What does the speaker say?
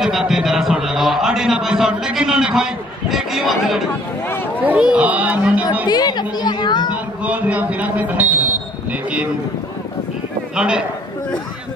करते जरा शॉट लगाओ अड़ी ना शॉट लेकिन नोंडे खोय एक युवा खिलाड़ी और नोंडे खोय दूसरा गोल या फिराक से तहे कना लेकिन नोंडे।